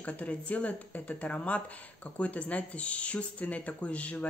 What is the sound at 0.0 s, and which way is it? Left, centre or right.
Speech, left.